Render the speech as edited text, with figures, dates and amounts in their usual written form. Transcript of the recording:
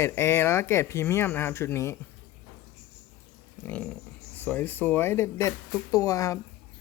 รด A แล้วก็เกรดพรีเมียมนะครับชุดนี้ นี่ สวยๆ เด็ดๆ ทุกตัวครับ